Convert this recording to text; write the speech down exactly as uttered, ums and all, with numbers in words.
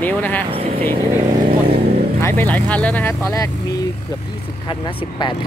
นิ้วนะฮะสิบสี่นิ้วนี่คนขายไปหลายคันแล้วนะฮะตอนแรกมีเกือบยี่สิบคันนะสิบแปด